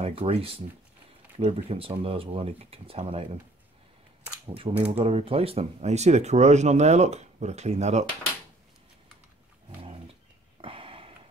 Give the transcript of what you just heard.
Of grease and lubricants on those will only contaminate them, which will mean we've got to replace them. And you see the corrosion on there, look, we've got to clean that up. And